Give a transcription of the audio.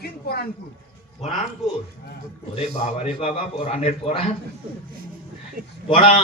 পরানপুর। পরানপুর। ওরে বাবা রে বাবা, পরাণের পরাণ। পরাণ।